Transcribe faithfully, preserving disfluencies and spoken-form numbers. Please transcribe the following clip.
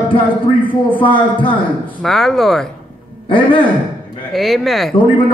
Baptized three, four, five times. My Lord. Amen. Amen. Don't even